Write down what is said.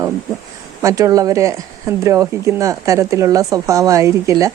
മറ്റുള്ളവരെ ദ്രോഹിക്കുന്ന തരത്തിലുള്ള സ്വഭാവമായിരിക്കില്ല.